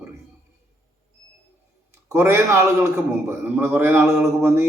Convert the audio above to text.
പറയുന്നു. കുറേ നാളുകൾക്ക് മുമ്പ്, നമ്മൾ കുറേ നാളുകൾക്ക് മുമ്പ്.